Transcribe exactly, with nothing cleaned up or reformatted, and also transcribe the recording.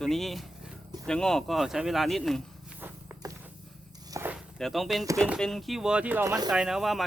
ตัวนี้ จะงอกก็ใช้เวลานิดหนึ่ง แต่ต้องเป็นเป็นเป็นขี้วัวที่เรามั่นใจนะว่ามา